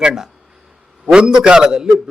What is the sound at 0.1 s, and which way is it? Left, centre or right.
A man's voice, centre.